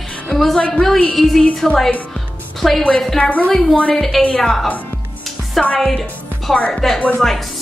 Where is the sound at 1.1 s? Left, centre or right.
Centre.